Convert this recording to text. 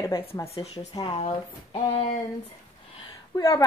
Back to my sister's house, and we are about